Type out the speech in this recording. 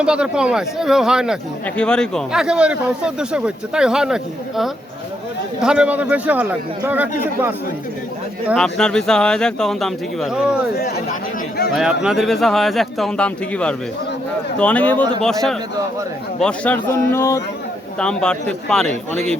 বাজার কম আছে, এভাবে হয় নাকি? একেবারেই কম। একেবারে কম, 1400 করছে, তাই হয় নাকি? হ্যাঁ? ধানের বাজার বেশি হওয়া লাগবে, দরকার কিছু বাঁচবে। আপনার বেচা হয়ে যাক, তখন দাম ঠিকই বাড়বে। ভাই, আপনাদের বেচা হয়ে যাক, তখন দাম ঠিকই বাড়বে। তো অনেকেই বলছে বর্ষার জন্য দাম বাড়তে পারে, অনেকেই।